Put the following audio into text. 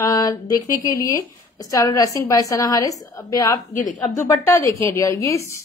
देखने के लिए style dressing bye सना हारिस। अब आप ये देखिए, अब दुपट्टा देखें डियर, ये।